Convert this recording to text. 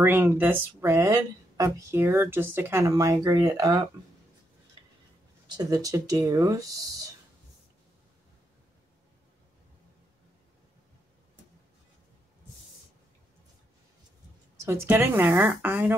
Bringing this red up here just to kind of migrate it up to the to-dos. So it's getting there. I don't